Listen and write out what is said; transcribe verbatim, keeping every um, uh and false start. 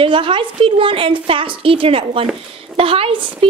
There's a high-speed one and fast Ethernet one. The high-speed